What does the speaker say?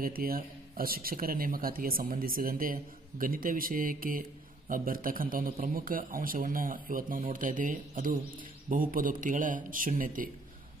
ತರಗತಿಯ ಶಿಕ್ಷಕರ ನೇಮಕಾತಿಗೆ ಸಂಬಂಧಿಸಿದಂತೆ ಗಣಿತ ವಿಷಯಕ್ಕೆ ಬರ್ತಕ್ಕಂಥ ಒಂದು ಪ್ರಮುಖ ಅಂಶವನ್ನು ಇವತ್ತು ನಾವು ನೋಡ್ತಾ ಇದ್ದೇವೆ. ಅದು ಬಹುಪದೋಕ್ತಿಗಳ ಶೂನ್ಯತೆ.